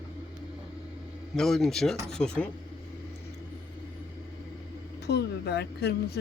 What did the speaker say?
Ne koydun içine sosunu? Pul biber, kırmızı.